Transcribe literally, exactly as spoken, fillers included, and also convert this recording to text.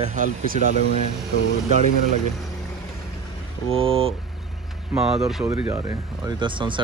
हल पीछे डाले हुए हैं तो गाड़ी में न लगे। वो माद और चौधरी जा रहे हैं और इधर सनसेट।